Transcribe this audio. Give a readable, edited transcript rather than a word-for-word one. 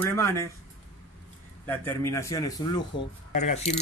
Rulemanes, la terminación es un lujo, carga sin